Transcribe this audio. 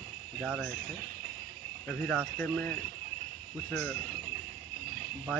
जा रहे थे, तभी रास्ते में कुछ।